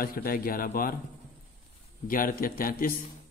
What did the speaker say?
कटा 11 बार, 11 3 33।